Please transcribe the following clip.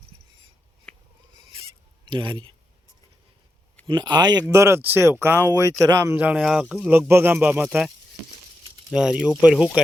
અને આ એક દરદ છે, કાં હોય તો રામ જાણે, આ લગભગ આંબામાં થાય. ઉપર હુકાય.